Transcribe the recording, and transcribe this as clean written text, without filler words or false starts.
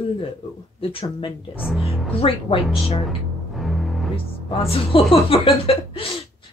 Below the tremendous great white shark responsible for the.